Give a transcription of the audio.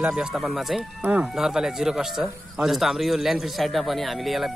व्यवस्थापनमा चाहिँ नगरपालिका जिरो कस्ट छ। जस्तो हाम्रो यो ल्यान्डफिल साइडमा पनि हामीले यसलाई।